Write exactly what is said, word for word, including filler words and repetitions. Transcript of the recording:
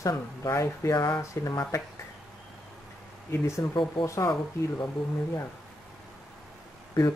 Riviera Cinematheque. Indecent Proposal rugi delapan puluh miliar. Bill.